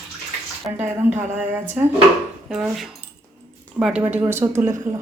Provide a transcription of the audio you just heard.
মাটনটা একদম ঢালা হয়ে গেছে, এবার বাটি বাটি করে সব তুলে ফেলো।